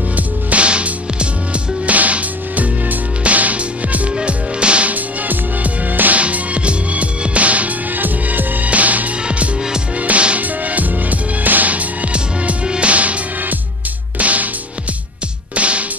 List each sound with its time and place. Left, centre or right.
0.1 s music: right
4.2 s music: right
4.9 s music: right
6.2 s music: right
12.6 s music: right
12.9 s music: right
15.5 s music: right